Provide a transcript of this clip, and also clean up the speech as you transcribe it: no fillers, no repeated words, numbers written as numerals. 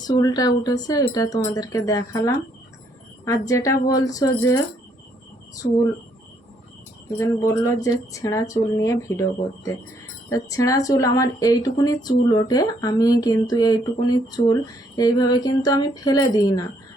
চুলটা উঠেছে এটা তোমাদেরকে দেখালাম। আর যেটা বলছো যে চুল, একজন বললো যে ছেঁড়া চুল নিয়ে ভিডিও করতে, তা ছেঁড়া চুল আমার এইটুকুনি চুল ওঠে, আমি কিন্তু এইটুকুনি চুল এইভাবে কিন্তু আমি ফেলে দিই না।